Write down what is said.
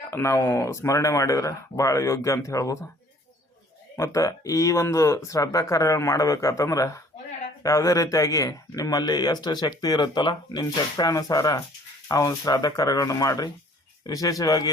ನಾವು ಸ್ಮರಣೆ ಮಾಡಿದ್ರೆ ಭಾಳ ಯೋಗ್ಯ ಅಂತ ಹೇಳ್ಬೋದು. ಮತ್ತು ಈ ಒಂದು ಶ್ರಾದ್ದ ಕಾರ್ಯಗಳು ಮಾಡಬೇಕಾತಂದ್ರೆ ಯಾವುದೇ ರೀತಿಯಾಗಿ ನಿಮ್ಮಲ್ಲಿ ಎಷ್ಟು ಶಕ್ತಿ ಇರುತ್ತಲ್ಲ, ನಿಮ್ಮ ಶಕ್ತ್ಯಾನುಸಾರ ಆ ಒಂದು ಶ್ರಾದ್ದ ಕಾರ್ಯಗಳನ್ನು ಮಾಡಿರಿ. ವಿಶೇಷವಾಗಿ.